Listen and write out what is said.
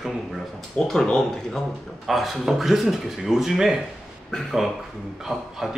그런 건 몰라서. 모터를 넣으면 되긴 하거든요. 아, 저도 그랬으면 좋겠어요. 요즘에 그러니까 그 각 body.